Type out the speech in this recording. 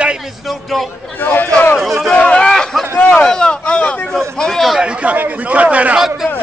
Indictments, no dope. No dope. No dope. We cut that out.